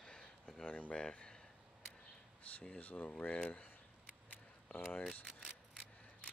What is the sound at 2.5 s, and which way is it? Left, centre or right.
Speech, left.